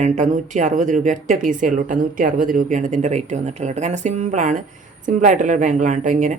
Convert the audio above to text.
കേട്ടോ. 160 രൂപ ഒറ്റ പീസേ ഉള്ളൂ കേട്ടോ. 160 രൂപയാണ് ഇതിന്റെ റേറ്റ് വന്നിട്ടുള്ളത് കേട്ടോ. കാരണം സിമ്പിളായിട്ടുള്ള ബാങ്കിളാണ് കേട്ടോ. ഇങ്ങനെ.